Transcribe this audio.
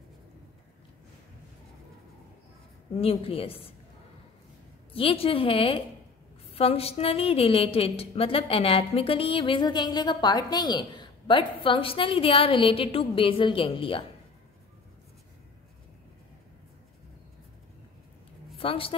Nucleus. ये जो है फंक्शनली रिलेटेड, मतलब एनाटॉमिकली ये बेसल गैंग्लिया का पार्ट नहीं है, but functionally they are related to basal ganglia. Functional.